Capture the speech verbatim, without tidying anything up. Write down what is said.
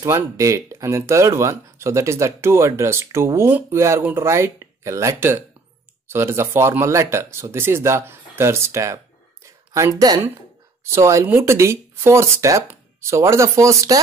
One date, and then third one, so that is the to address, to whom we are going to write a letter. So that is a formal letter. So this is the third step. And then, so I'll move to the fourth step. So what is the fourth step?